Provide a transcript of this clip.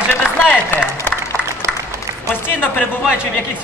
Адже ви знаєте, постійно перебуваючи в якихось